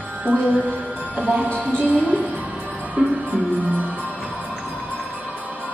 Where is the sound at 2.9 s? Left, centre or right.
Right.